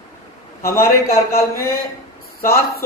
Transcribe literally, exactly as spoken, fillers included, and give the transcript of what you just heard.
हमारे कार्यकाल में सात सौ।